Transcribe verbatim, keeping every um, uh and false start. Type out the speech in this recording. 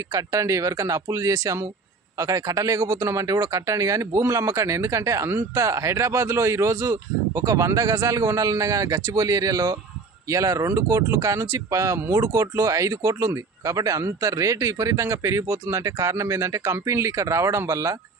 కట్టండి. ఎవరికన్నా అప్పులు చేశాము, అక్కడ కట్టలేకపోతున్నాం అంటే కూడా కట్టండి, కానీ భూములు అమ్మకండి. ఎందుకంటే అంత హైదరాబాద్లో ఈరోజు ఒక వంద గజాలుగా ఉండాలన్నా కానీ గచ్చిబౌలి ఏరియాలో ఇలా రెండు కోట్లు కానుంచి ప మూడు కోట్లు, ఐదు కోట్లు ఉంది. కాబట్టి అంత రేటు విపరీతంగా పెరిగిపోతుందంటే కారణం ఏంటంటే కంపెనీలు ఇక్కడ రావడం వల్ల.